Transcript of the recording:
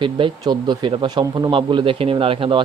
Feet by 14 fit. আপনার সম্পূর্ণ মাপগুলো দেখে নেবেন। আর এখানে দেওয়া।